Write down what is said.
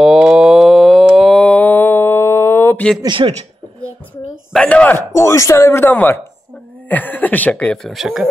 Hop 73. 70. Bende var. O 3 tane birden var. Şaka yapıyorum, şaka.